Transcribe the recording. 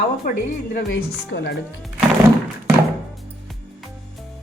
ఆవపొడి ఇందులో వేసేసుకోవాలి అడుక్కి.